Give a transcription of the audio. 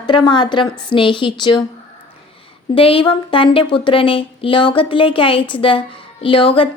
അത്രമാത്രം സ്നേഹിച്ചു. ദൈവം തന്റെ പുത്രനെ ലോകത്തിലേക്ക് അയച്ചത് ലോകത്തെ.